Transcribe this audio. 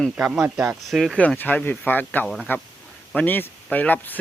กลับมาจากซื้อเครื่องใช้ไฟฟ้าเก่านะครับ วันนี้ไปรับ